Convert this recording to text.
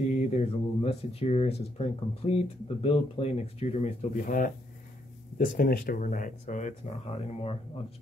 See, there's a little message here. It says print complete. The build plate and extruder may still be hot. This finished overnight, so it's not hot anymore. I'll just